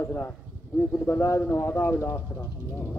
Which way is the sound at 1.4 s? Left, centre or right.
Left.